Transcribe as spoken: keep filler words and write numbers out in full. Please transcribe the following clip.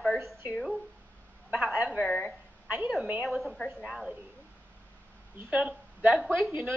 First two. But however, I need a man with some personality. You felt that quick? You know.